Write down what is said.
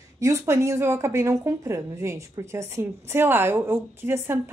E os paninhos eu acabei não comprando, gente, porque assim, sei lá, eu queria sentar.